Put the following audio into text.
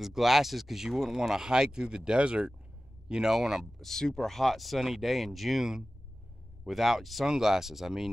Glasses, because you wouldn't want to hike through the desert, you know, on a super hot sunny day in June without sunglasses.